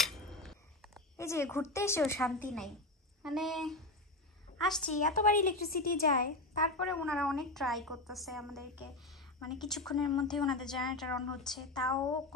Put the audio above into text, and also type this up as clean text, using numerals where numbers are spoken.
এই যে ঘুরতে এসেও শান্তি নাই, মানে আসছি এতবার ইলেকট্রিসিটি যায়, তারপরে ওনারা অনেক ট্রাই করতেছে আমাদেরকে, মানে কিছুক্ষণের মধ্যে ওনাদের জেনারেটর অন হচ্ছে, তাও।